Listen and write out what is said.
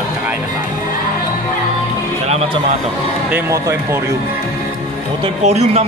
Kakain na tayo. Salamat sa mga to. Ito yung Moto Emporium. Moto Emporium.